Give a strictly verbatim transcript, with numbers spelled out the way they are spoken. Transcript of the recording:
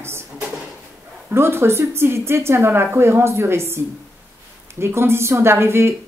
L'autre subtilité tient dans la cohérence du récit. Les conditions d'arrivée.